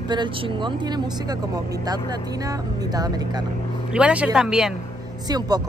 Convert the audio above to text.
Pero el Chingón tiene música como mitad latina, mitad americana. Igual ayer también. Sí, un poco.